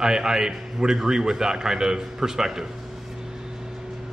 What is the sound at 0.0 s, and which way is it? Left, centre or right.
A man's voice, centre.